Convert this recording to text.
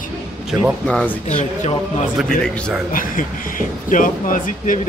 Kebap Nazik. Evet, Kebap Nazik. Adı bile güzel. Kebap Nazik diye bir